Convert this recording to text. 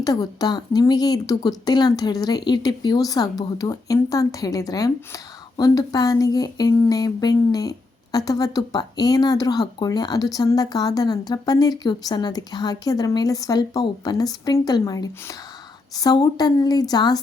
ಎಂತ ಗೊತ್ತಾ ನಿಮಗೆ ಇದು ಗೊತ್ತಿಲ್ಲ ಅಂತ ಹೇಳಿದರೆ ಈ ಟಿಪ್ ಯೂಸ್ ಆಗಬಹುದು. ಎಂತ ಅಂತ ಹೇಳಿದರೆ, ಒಂದು ಪ್ಯಾನಿಗೆ ಎಣ್ಣೆ, ಬೆಣ್ಣೆ ಅಥವಾ ತುಪ್ಪ ಏನಾದರೂ ಹಾಕ್ಕೊಳ್ಳಿ. ಅದು ಚೆಂದ ಕಾದ ನಂತರ ಪನ್ನೀರ್ ಕ್ಯೂಬ್ಸನ್ನು ಅದಕ್ಕೆ ಹಾಕಿ ಅದರ ಮೇಲೆ ಸ್ವಲ್ಪ ಉಪ್ಪನ್ನು ಸ್ಪ್ರಿಂಕಲ್ ಮಾಡಿ. ಸೌಟಲ್ಲಿ ಜಾಸ್ತಿ.